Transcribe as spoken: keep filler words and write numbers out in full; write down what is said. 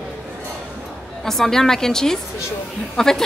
On sent bien mac and cheese? C'est chaud. En fait,